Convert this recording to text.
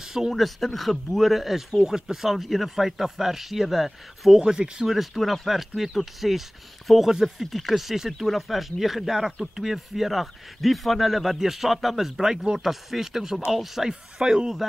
Sondes ingebore is volgens Psalms 51 vers 7, volgens Eksodus 20 vers 2 tot 6, volgens Levitikus 26 vers 39 tot 42, die van hulle wat deur Satan misbruik word as vestings om al sy vuil.